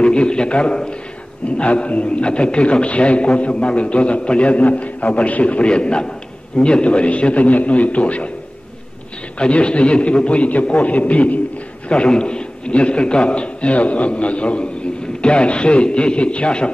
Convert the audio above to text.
Других лекарств, а такие как чай, кофе в малых дозах полезно, а в больших вредно. Нет, товарищ, это не одно и то же. Конечно, если вы будете кофе пить, скажем, несколько, 5, 6, 10 чашек.